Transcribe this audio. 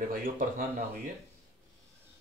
भाइयों परेशान ना होइए।